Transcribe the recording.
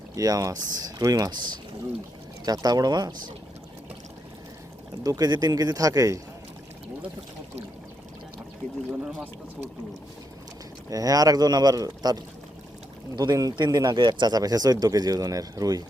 ইয়া মাছ, রুই মাছ। রুই। চারটা বড় মাছ, 2 কেজি 3 কেজি থাকেই। ওটা তো ছোট, 8 কেজি ওজনের মাছ তো ছোট। হ্যাঁ, আর একজন আবার তার দুদিন 3 দিন আগে এক চাচা পেয়েছে 14 কেজি ওজনের রুই।